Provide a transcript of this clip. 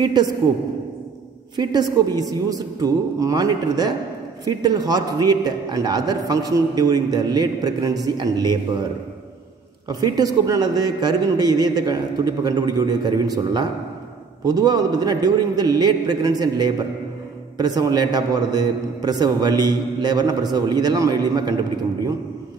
Fetoscope. Fetoscope is used to monitor the fetal heart rate and other function during the late pregnancy and labor. ஃபீட்டோஸ்கோப்னா என்னது? கருவினுடைய இதயத்தை துடிப்பை கண்டுபிடிக்கக்கூடிய கருவின்னு சொல்லலாம். பொதுவாக வந்து பார்த்திங்கன்னா during the late pregnancy and labour, பிரசவம் லேட்டாக போகிறது, பிரசவ வலி, லேபர்னால் பிரசவ வலி, இதெல்லாம் எளிமையாக கண்டுபிடிக்க முடியும்.